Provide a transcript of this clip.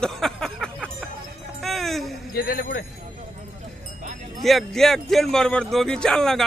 घेतले पुढे. देख देख ते बरोबर तो बी चालना.